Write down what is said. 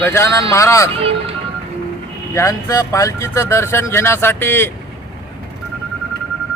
गजानन महाराज यांचं पालखीचं दर्शन घेण्यासाठी.